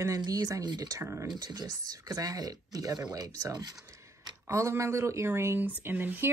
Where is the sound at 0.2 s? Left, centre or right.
Right.